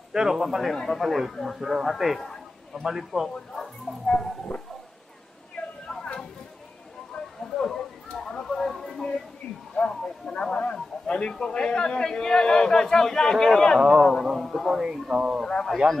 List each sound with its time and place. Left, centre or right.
0.1 s speech: centre
2.1 s a sound: centre
2.8 s speech: centre
3.5 s bow-wow: centre
7.4 s a sound: centre
9.8 s a man's voice: centre
13.7 s speech: centre
14.8 s speech: centre
15.4 s a man's voice: centre